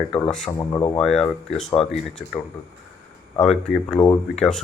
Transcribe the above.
ശ്രമങ്ങളുമായി ആ വ്യക്തിയെ സ്വാധീനിച്ചിട്ടുണ്ട്. ആ വ്യക്തിയെ പ്രലോഭിപ്പിക്കാൻ.